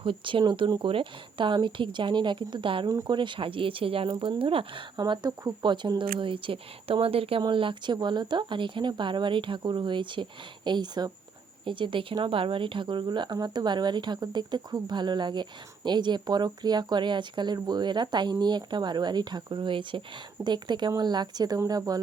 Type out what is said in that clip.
হচ্ছে নতুন করে, তা আমি ঠিক জানি না, কিন্তু দারুণ করে সাজিয়েছে জানো বন্ধুরা, আমার তো খুব পছন্দ হয়েছে। তোমাদের কেমন লাগছে বলো তো? আর এখানে বারবারই ঠাকুর হয়েছে এইসব। এই যে দেখে নাও বারবারি ঠাকুরগুলো, আমার তো বারোয়ারি ঠাকুর দেখতে খুব ভালো লাগে। এই যে পরক্রিয়া করে আজকালের বউয়েরা, তাই নিয়ে একটা বারোয়ারি ঠাকুর হয়েছে। দেখতে কেমন লাগছে তোমরা বলো।